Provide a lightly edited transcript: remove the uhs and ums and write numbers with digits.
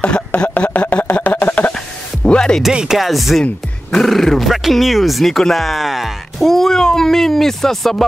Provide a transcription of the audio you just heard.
What a day, cousin. Grrr, breaking news, niko na Huyo mimi sasa.